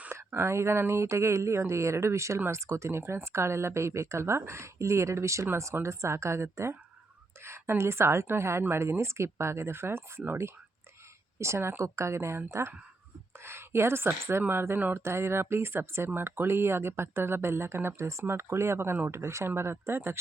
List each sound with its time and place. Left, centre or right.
0.1 s a woman's voice: right